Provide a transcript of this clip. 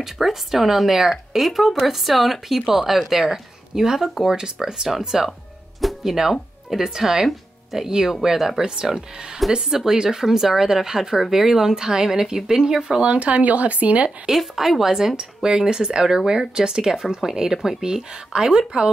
Birthstone on there. April birthstone people out there, you have a gorgeous birthstone. So, you know, it is time that you wear that birthstone. This is a blazer from Zara that I've had for a very long time, and if you've been here for a long time, you'll have seen it. If I wasn't wearing this as outerwear just to get from point A to point B, I would probably